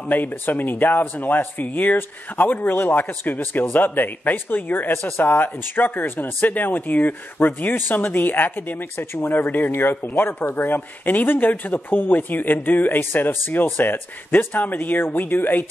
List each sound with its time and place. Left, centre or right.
0.1 s speech: left